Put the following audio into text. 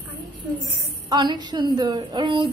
অনেক সুন্দর। ওর মুখ।